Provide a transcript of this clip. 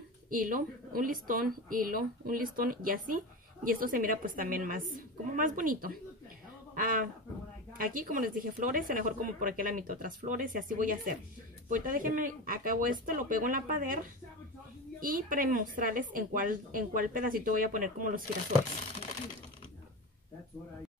Hilo, un listón, hilo, un listón y así. Y esto se mira pues también más, como más bonito. Aquí, como les dije, flores, a lo mejor como por aquí a la mitad otras flores, y así voy a hacer. Ahorita déjenme, acabo esto, lo pego en la pader y para mostrarles en cuál pedacito voy a poner como los girasoles.